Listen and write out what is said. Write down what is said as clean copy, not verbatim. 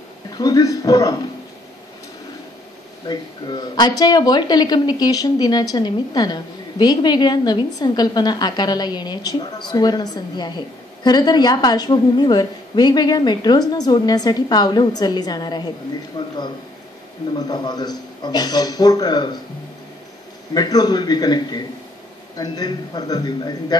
Through this forum, like आजच्या या world telecommunication दिनाच्या निमित्तानं वेगवेगळ्या नवीन संकल्पना आकाराला येण्याची सुवर्ण संधी आहे. खरं तर या पार्श्वभूमीवर वेगवेगळ्या मेट्रोजना जोडण्यासाठी पावलं उचलली जाणार आहेत. Next month or in the month of August, almost all four metros will be connected, and then further they will. I think that.